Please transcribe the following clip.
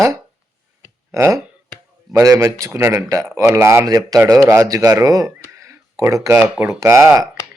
భలే మెచ్చుకున్నాడంట. వాళ్ళ నాన్న చెప్తాడు, రాజుగారు, కొడుకా కొడుకా.